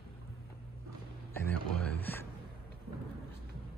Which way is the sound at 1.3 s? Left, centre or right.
Centre.